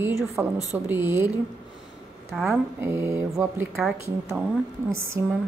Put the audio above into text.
Vídeo falando sobre ele, tá? Eu vou aplicar aqui, então, em cima.